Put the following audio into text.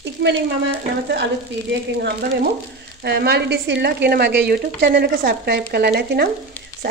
ඉක්මනින් මම නැවත අලුත් වීඩියෝ එකකින් හම්බ වෙමු. මාලි ඩි සිල්වා කියන මගේ YouTube channel එක subscribe කරලා නැතිනම්.